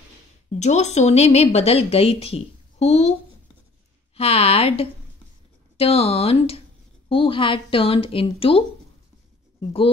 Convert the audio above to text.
जो सोने में बदल गई थी। Who had turned into gold.